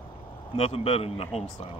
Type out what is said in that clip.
Nothing better than the home style.